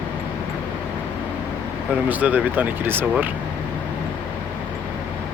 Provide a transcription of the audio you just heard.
Önümüzde de bir tane kilise var.